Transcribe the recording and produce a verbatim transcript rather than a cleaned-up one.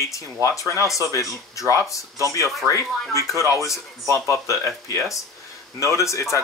eighteen watts right now, so if it drops, don't be afraid. We could always bump up the F P S. Notice it's at